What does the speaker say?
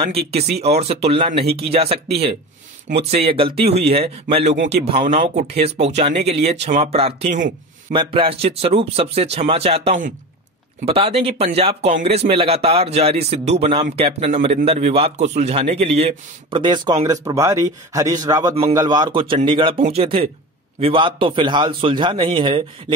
की किसी और से तुलना नहीं की जा सकती है। मुझसे ये गलती हुई है, मैं लोगों की भावनाओं को ठेस पहुंचाने के लिए क्षमा प्रार्थी हूं। मैं प्रायश्चित स्वरूप सबसे क्षमा चाहता हूं। बता दें कि पंजाब कांग्रेस में लगातार जारी सिद्धू बनाम कैप्टन अमरिंदर विवाद को सुलझाने के लिए प्रदेश कांग्रेस प्रभारी हरीश रावत मंगलवार को चंडीगढ़ पहुंचे थे। विवाद तो फिलहाल सुलझा नहीं है।